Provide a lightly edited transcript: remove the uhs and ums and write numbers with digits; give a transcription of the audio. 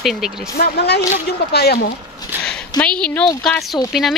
10 degrees. Mga hinog yung papaya mo? May hinog kaso pinami.